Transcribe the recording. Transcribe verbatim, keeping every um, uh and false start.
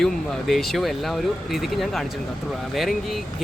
ദേഷ്യവും എല്ലാം ഒരു രീതിക്ക് ഞാൻ കാണിച്ചിട്ടുണ്ട്, അത്രേ ഉള്ളൂ. വേറെ എനിക്ക്.